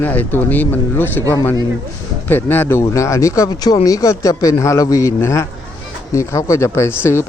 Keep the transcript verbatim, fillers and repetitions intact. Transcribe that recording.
นะไอตัวนี้มันรู้สึกว่ามันเผ็ดน่าดูนะ อันนี้ก็ช่วงนี้ก็จะเป็นฮาโลวีนนะฮะ นี่เขาก็จะไปซื้อ